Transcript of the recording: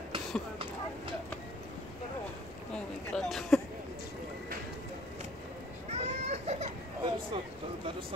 Oh my God. That is not.